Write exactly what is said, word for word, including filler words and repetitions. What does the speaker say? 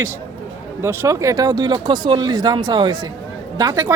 দর্শক, এটাও দুই লক্ষ চল্লিশ দাম চাওয়া হয়েছে। দাঁতে কয়?